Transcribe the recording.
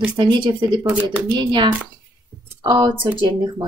Dostaniecie wtedy powiadomienia o codziennych moich